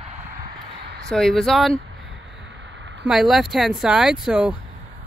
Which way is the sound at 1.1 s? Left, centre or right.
Centre.